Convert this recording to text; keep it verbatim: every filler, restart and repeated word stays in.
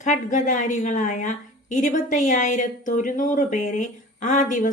ഖഡ്ഗധാരികളായ ഇരുപത്തയ്യായിരത്തൊരുനൂറ് പേരെ ആ ദിവസം.